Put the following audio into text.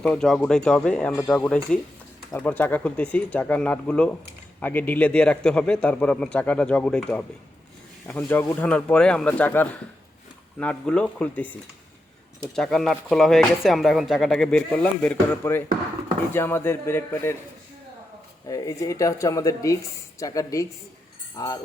তো জগ উঠাইতে হবে, আমরা জগ উঠাইছি, তারপর চাকা খুলতেছি। চাকার নাটগুলো আগে ঢিলে দিয়ে রাখতে হবে, তারপর আপনার চাকাটা জগ উঠাইতে হবে। এখন জগ উঠানোর পরে আমরা চাকার নাটগুলো খুলতেছি। তো চাকার নাট খোলা হয়ে গেছে, আমরা এখন চাকাটাকে বের করলাম। বের করার পরে এই যে আমাদের ব্রেক প্যাডের, এই যে এটা হচ্ছে আমাদের ডিস্ক, চাকার ডিস্ক। আর